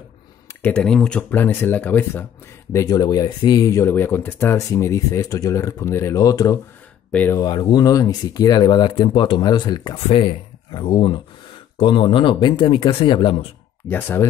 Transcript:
Que tenéis muchos planes en la cabeza de yo le voy a decir, yo le voy a contestar, si me dice esto yo le responderé lo otro, pero a algunos ni siquiera le va a dar tiempo a tomaros el café, algunos. Como, no, no, vente a mi casa y hablamos. Ya sabes.